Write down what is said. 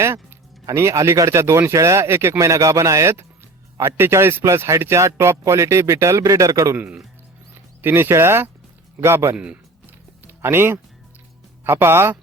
आणि अलीकडच्या दोन शेळ्या एक एक महिना गाभण आहेत. 48+ हाईटच्या top quality beetle ब्रीडरकडून तिन्ही शेळ्या गाभण. आणि हा पहा.